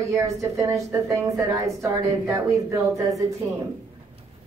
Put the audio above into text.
Years to finish the things that I've started, that we've built as a team.